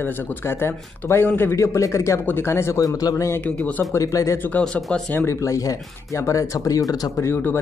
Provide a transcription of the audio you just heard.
वैसा कुछ कहता है। तो भाई उनके वीडियो प्ले करके आपको दिखाने से कोई मतलब नहीं है, क्योंकि वो सबको रिप्लाई दे चुका है और सबका सेम रिप्लाई है। यहाँ पर छपरी यूट्यूबर।